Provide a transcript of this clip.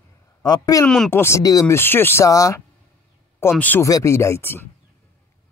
Anpil moun konsidere mesye sa a kòm sovè peyi Dayiti.